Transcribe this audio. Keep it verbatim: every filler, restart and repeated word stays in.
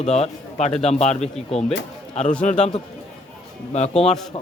দেওয়ার, পাটের দাম বাড়বে কি কমবে। আর রসুনের দাম তো কমার।